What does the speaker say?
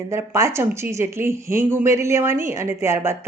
અંદર 5 ચમચી જેટલી હિંગ ઉમેરી લેવાની અને ત્યારબાદ.